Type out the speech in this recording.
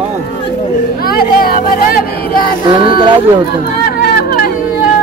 अरे हमारे वीरा। करा दिया होता। अरे भैया।